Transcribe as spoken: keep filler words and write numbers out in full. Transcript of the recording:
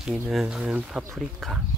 여기는 파프리카.